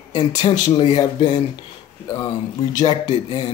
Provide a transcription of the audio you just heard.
Intentionally have been rejected.